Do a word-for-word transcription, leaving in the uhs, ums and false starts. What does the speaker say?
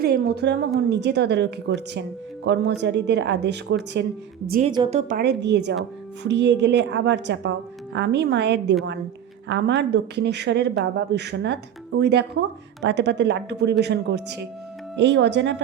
মথুরামোহন নিজে তদারকি করছেন, কর্মচারীদের আদেশ করছেন, যে যত পারে দিয়ে যাও, ফুরিয়ে গেলে আবার চাপাও। আমি মায়ের দেওয়ান, আমার দক্ষিণেশ্বরের বাবা বিশ্বনাথ ওই দেখো পাতে পাতে লাড্ডু পরিবেশন করছে। এই অজানা।